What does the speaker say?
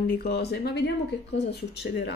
Cose, ma vediamo che cosa succederà.